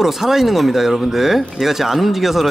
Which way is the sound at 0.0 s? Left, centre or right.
Centre.